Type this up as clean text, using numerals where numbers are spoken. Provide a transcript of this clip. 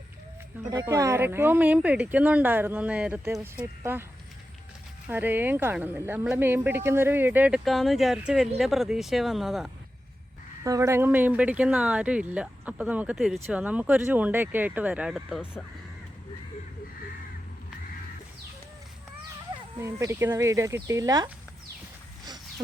ഇവിടെയൊക്കെ ആരൊക്കെയോ മീൻ പിടിക്കുന്നുണ്ടായിരുന്നു നേരത്തെ, പക്ഷെ ഇപ്പം ആരെയും കാണുന്നില്ല. നമ്മൾ മീൻ പിടിക്കുന്നൊരു വീഡിയോ എടുക്കാമെന്ന് വിചാരിച്ച് വലിയ പ്രതീക്ഷ വന്നതാണ്. അപ്പോൾ അവിടെ അങ്ങ് മീൻ പിടിക്കുന്ന ആരും ഇല്ല. അപ്പോൾ നമുക്ക് തിരിച്ചു പോകാം. നമുക്കൊരു ചൂണ്ടയൊക്കെ ആയിട്ട് വരാം അടുത്ത ദിവസം. മീൻ പിടിക്കുന്ന വീഡിയോ കിട്ടിയില്ല.